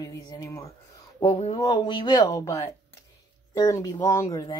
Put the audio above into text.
Movies anymore. Well, we will, but they're going to be longer than.